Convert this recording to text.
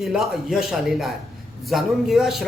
यश आलेलं आहे. जाणून घेऊया.